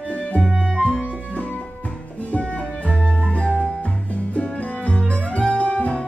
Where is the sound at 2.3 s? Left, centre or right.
Left.